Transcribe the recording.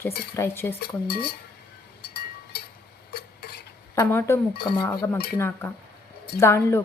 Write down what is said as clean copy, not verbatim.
చేసి ఫ్రై చేసుకోండి. టమాటో ముక్క బాగా మగ్గినాక దానిలో.